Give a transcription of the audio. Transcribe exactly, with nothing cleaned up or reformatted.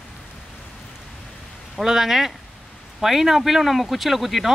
அவ்வளோதாங்க, பைனாப்பிளும் நம்ம குச்சியில் குத்திட்டோம்.